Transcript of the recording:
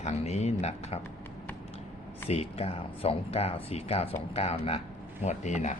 ทางนี้นะครับ 49 29 49 29 นะงวดนี้นะ